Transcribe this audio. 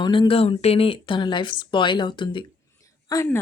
మౌనంగా ఉంటేనే తన లైఫ్ స్పాయిల్ అవుతుంది అన్న.